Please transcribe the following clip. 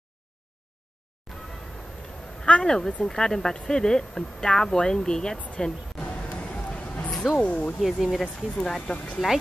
Hallo, wir sind gerade in Bad Vilbel und da wollen wir jetzt hin. So, hier sehen wir das Riesenrad doch gleich.